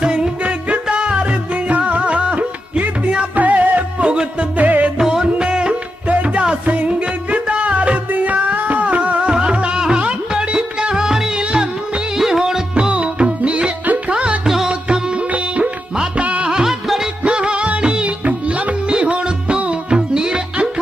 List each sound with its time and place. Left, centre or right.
0.0 s music: right
3.3 s music: right
4.0 s music: right
4.5 s music: right
4.9 s music: centre
6.1 s music: right; by 10.0 s centre
10.0 s music: right; by 12.6 s centre
12.9 s music: right
14.4 s music: centre
14.7 s music of bollywood: right
15.3 s music: right
16.6 s music of bollywood: centre
17.2 s music of bollywood: right
18.3 s music: right; by 20.4 s centre